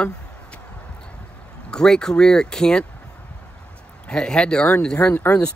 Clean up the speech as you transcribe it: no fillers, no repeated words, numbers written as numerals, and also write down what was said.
Great career at Kent. Had to earn the